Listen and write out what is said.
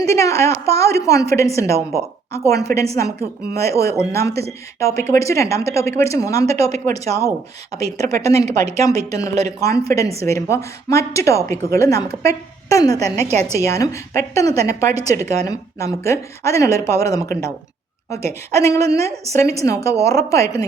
എന്തിനാ? അപ്പോൾ ആ ഒരു കോൺഫിഡൻസ് ഉണ്ടാവുമ്പോൾ, ആ കോൺഫിഡൻസ് നമുക്ക് ഒന്നാമത്തെ ടോപ്പിക്ക് പഠിച്ചു, രണ്ടാമത്തെ ടോപ്പിക്ക് പഠിച്ചു, മൂന്നാമത്തെ ടോപ്പിക്ക് പഠിച്ചു, ആവും, അപ്പോൾ ഇത്ര പെട്ടെന്ന് എനിക്ക് പഠിക്കാൻ പറ്റും എന്നുള്ളൊരു കോൺഫിഡൻസ് വരുമ്പോൾ മറ്റ് ടോപ്പിക്കുകൾ നമുക്ക് പെട്ടെന്ന് തന്നെ ക്യാച്ച് ചെയ്യാനും പെട്ടെന്ന് തന്നെ പഠിച്ചെടുക്കാനും നമുക്ക് അതിനുള്ളൊരു പവർ നമുക്കുണ്ടാവും. ഓക്കെ, അത് നിങ്ങളൊന്ന് ശ്രമിച്ച് നോക്കുക, ഉറപ്പായിട്ടും.